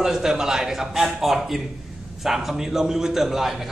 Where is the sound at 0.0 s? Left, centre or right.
Centre.